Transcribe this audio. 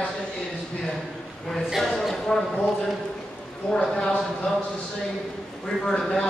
It has been. When it says on the front of the bulletin, for 1,000 tongues to sing, we've heard 1,000.